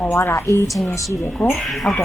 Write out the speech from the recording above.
သွားတာအေးအေးချမ်းချမ်းရှိတယ်ကိုဟုတ်ကဲ့။